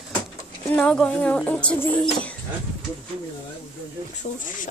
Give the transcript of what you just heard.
Now going out into the actual shop.